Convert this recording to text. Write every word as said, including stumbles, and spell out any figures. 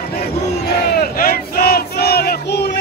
امسال سال خونه.